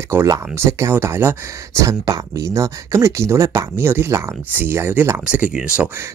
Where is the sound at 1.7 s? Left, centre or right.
Right.